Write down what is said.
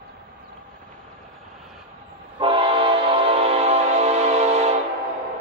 (no speech)